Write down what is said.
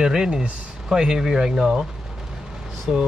The rain is quite heavy right now, so